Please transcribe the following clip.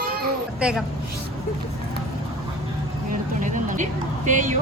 പ്രത്യേകം.